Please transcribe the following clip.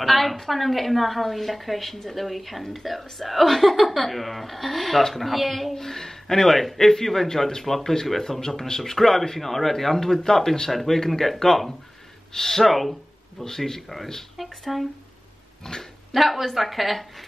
I plan on getting more Halloween decorations at the weekend though, so. Yeah, that's going to happen. Yay. Anyway, if you've enjoyed this vlog, please give it a thumbs up and a subscribe if you're not already. And with that being said, we're going to get gone. So, we'll see you guys next time. That was like a...